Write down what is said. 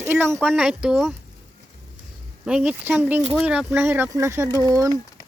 Ilang kwan na ito? Mahigit isang linggo, hirap na hirap na siya doon.